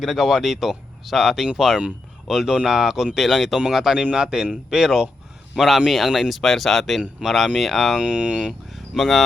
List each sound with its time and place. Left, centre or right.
0.0 s speech: centre
7.9 s speech: right
8.7 s speech: centre